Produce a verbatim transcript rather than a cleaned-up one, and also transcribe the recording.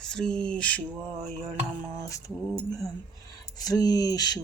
श्री शिवाय नमस्तुभ्यं. श्री शिव.